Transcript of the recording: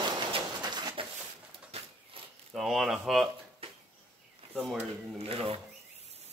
So I want a hook somewhere in the middle.